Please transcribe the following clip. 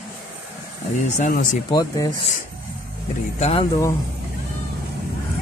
Ahí están los hipotes gritando.